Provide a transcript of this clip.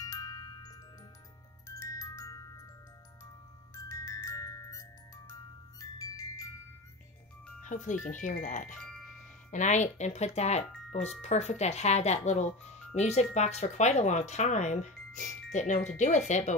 Hopefully you can hear that. And I put that, it was perfect. I'd had that little music box for quite a long time. Didn't know what to do with it, but